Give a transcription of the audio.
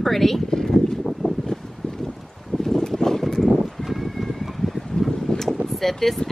Pretty. Set this